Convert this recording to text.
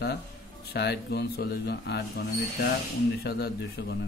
60 গুণ 40 গুণ 8 ঘনমিটার, 19,200 ঘনমিটার।